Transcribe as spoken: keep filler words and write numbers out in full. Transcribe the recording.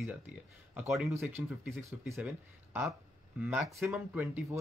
जाती है। According to section fifty six fifty seven आप maximum twenty four.